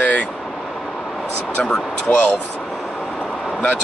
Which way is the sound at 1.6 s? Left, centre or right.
Centre.